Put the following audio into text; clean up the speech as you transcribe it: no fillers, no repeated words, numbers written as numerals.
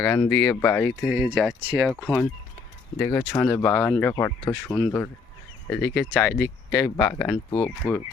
বাগান দিয়ে বাড়িতে যাচ্ছি এখন। দেখেছো আমাদের বাগানটা কত সুন্দর, এদিকে চারিদিকটাই বাগান পুরো।